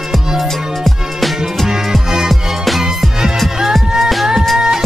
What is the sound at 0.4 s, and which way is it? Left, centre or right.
Music, centre.